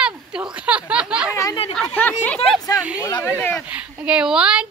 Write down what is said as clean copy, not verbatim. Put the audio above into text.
Tuka. Ay, ano, inform sa mi. Ulit. Okay, one,